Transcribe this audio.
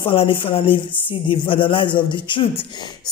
Finally, finally see the vandalize of the truth.